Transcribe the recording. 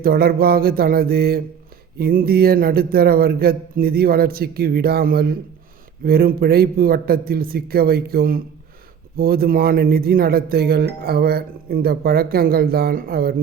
தொடர்பாக தனது இந்திய நடுத்தர வர்க்க நிதி வளர்ச்சிக்கு விடாமல் வெறும் பிழைப்பு வட்டத்தில் சிக்க வைக்கும் போதுமான நிதி நடத்தைகள் அவர் இந்த பழக்கங்கள் தான் அவர்.